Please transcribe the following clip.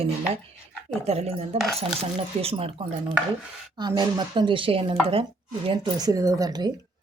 ಏನಿಲ್ಲ. ಈ ಥರಲಿಂದ ಸಣ್ಣ ಸಣ್ಣ ಪೀಸ್ ಮಾಡ್ಕೊಂಡೆ ನೋಡಿರಿ. ಆಮೇಲೆ ಮತ್ತೊಂದು ವಿಷಯ ಏನಂದ್ರೆ, ಇದೇನು ತುಳಸಿ ಅದಲ್ರಿ.